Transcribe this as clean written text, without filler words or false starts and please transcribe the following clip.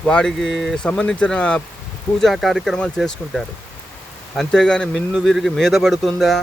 వాడికి సంబంధించిన పూజా కార్యక్రమాలు చేసుకుంటారు. అంతేగాని మిన్ను విరిగి మీద పడుతుందా?